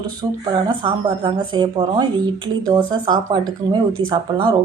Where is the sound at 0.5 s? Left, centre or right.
Centre.